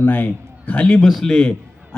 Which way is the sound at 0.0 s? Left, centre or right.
Left.